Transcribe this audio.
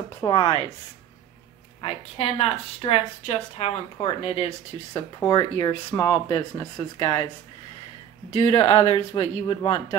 Supplies. I cannot stress just how important it is to support your small businesses, guys. Do to others what you would want done.